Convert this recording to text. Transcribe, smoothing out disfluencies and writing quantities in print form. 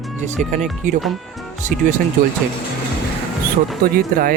যে সেখানে কীরকম সিচুয়েশান চলছে। সত্যজিৎ রায়।